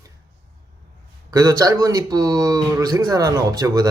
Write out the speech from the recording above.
그래서 짧은 니플을 생산하는 업체보다.